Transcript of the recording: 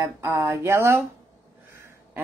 Yellow.